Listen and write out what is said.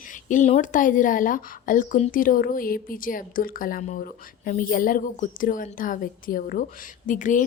ಇಲ್ಲಿ ನೋಡ್ತಾ ಇದ್ದೀರಾ ಅಲ್ಲ, ಅಲ್ಲಿ ಕುಂತಿರೋರು APJ Abdul Kalam ಅವರು. ನಮಗೆಲ್ಲರಿಗೂ ಗೊತ್ತಿರುವಂತಹ ವ್ಯಕ್ತಿಯವರು. The great.